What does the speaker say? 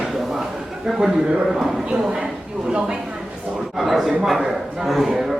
ตัวมากแล้วคนอยู่ในรถหรือเปล่า อยู่ไหมอยู่ลงไม่ทัน เสียงมากเลยนั่งอยู่ในรถ